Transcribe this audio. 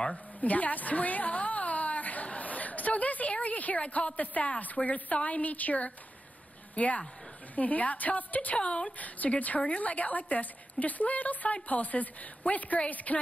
Yes, we are. So this area here, I call it the thast, where your thigh meets your... Yeah. Mm-hmm. Yeah. Tough to tone. So you're going to turn your leg out like this. And just little side pulses with grace. Can I